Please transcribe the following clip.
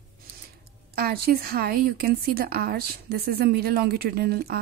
Arch is high, you can see the arch. This is the medial longitudinal